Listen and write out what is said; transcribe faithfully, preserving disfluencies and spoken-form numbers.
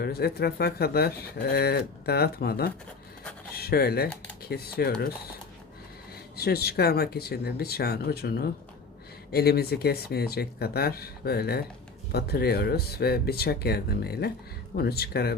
Etrafa kadar e, dağıtmadan şöyle kesiyoruz. Şunu çıkarmak için de bıçağın ucunu elimizi kesmeyecek kadar böyle batırıyoruz ve bıçak yardımıyla bunu çıkarabiliyoruz.